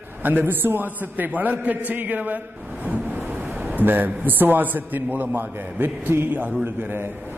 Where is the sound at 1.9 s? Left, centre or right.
Right.